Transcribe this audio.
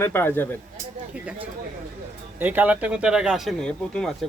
পাওয়া যাবেন। ঠিক আছে। এই কালারটা কিন্তু এর আগে আসেনি, প্রথম আছে।